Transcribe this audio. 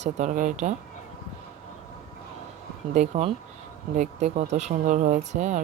তরকারিটা। দেখুন, দেখতে কত সুন্দর হয়েছে। আর